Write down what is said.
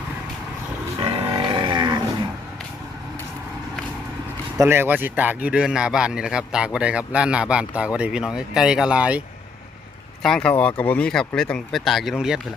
ตอนแรกว่าสิตากอยู่เดินหน้าบ้านนี่แหละครับ ตากบ่ได้ครับลานหน้าบ้านตากบ่ได้พี่น้องเอ้ยไกลก็หลาย ทางเขาออกก็บ่มีครับก็เลยต้องไปตากอยู่โรงเรียนพุ่นละ